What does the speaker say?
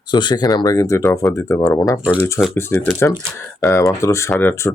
So সেখানে আমরা কিন্তু এটা অফার দিতে পারবো না। আপনারা যদি 6 পিস নিতে চান মাত্র 850।